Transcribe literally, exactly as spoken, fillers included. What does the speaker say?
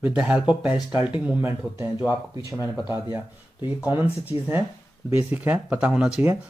With the help of peristaltic movement होते हैं, जो आपको पीछे मैंने बता दिया। तो ये कॉमन सी चीज़ है, बेसिक है, पता होना चाहिए।